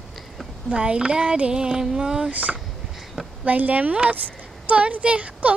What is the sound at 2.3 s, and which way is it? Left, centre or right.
Speech, right.